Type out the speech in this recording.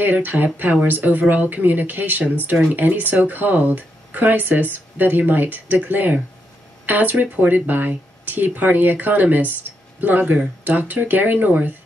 Type powers over all communications during any so-called crisis that he might declare. As reported by Tea Party economist, blogger Dr. Gary North.